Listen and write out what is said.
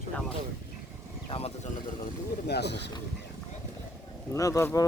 আমাদের জন্য দুর্ভাগ্য। দূর। না, তারপর।